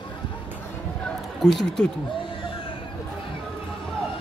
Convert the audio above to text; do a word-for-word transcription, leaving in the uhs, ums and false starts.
Гөлөгдөөд.